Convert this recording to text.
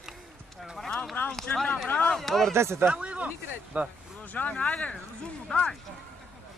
Браво, браво, момчета, браво! Номер 10, да. Браво, Иво! Да. Продължаваме, айде, разумно, дай!